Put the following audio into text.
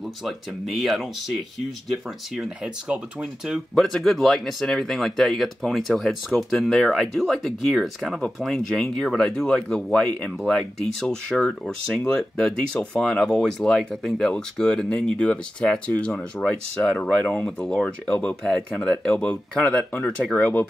Looks like to me. I don't see a huge difference here in the head sculpt between the two, but it's a good likeness and everything like that. You got the ponytail head sculpt in there. I do like the gear. It's kind of a plain Jane gear, but I do like the white and black Diesel shirt or singlet. The Diesel font I've always liked. I think that looks good. And then you do have his tattoos on his right side or right arm with the large elbow pad, kind of that Undertaker elbow